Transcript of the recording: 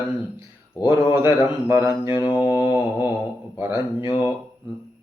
ഓരോ തരം പറഞ്ഞു.